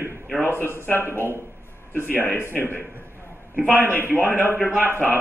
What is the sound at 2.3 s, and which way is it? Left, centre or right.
Speech, left.